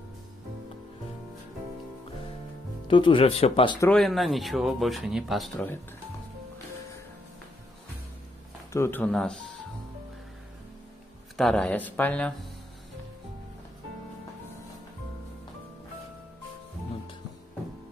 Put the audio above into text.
Тут уже все построено, ничего больше не построят. Тут у нас вторая спальня. Вот.